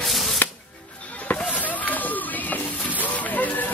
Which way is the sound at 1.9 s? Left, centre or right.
Left.